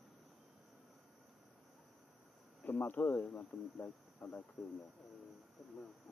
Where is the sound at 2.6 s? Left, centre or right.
Left.